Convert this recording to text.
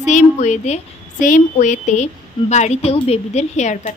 Same ওয়েতে বাড়িতেও বেবিদের হেয়ার কাট।